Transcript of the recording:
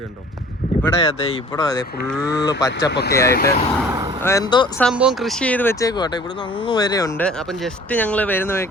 ഇവിടെ അതെ, ഇവിടെ അതെ, ഫുള്ള് പച്ചപ്പൊക്കെ ആയിട്ട് എന്തോ സംഭവം കൃഷി ചെയ്ത് വെച്ചേക്കും കേട്ടോ. ഇവിടുന്ന് അങ്ങ് വരെ ഉണ്ട്. അപ്പം ജസ്റ്റ് ഞങ്ങൾ വരുന്ന വഴിക്ക്.